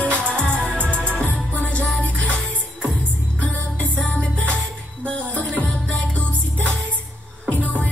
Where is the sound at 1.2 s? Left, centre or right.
Left.